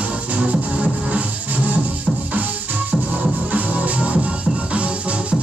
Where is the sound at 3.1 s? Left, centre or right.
Right.